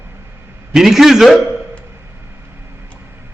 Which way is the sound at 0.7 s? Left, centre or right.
Centre.